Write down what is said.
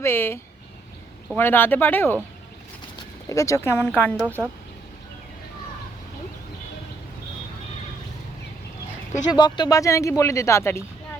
ওখানে দাঁড়াতে পারে ও? দেখেছো কেমন কাণ্ড সব। কিছু বক্তব্য আছে নাকি বলে দে তাড়াতাড়ি।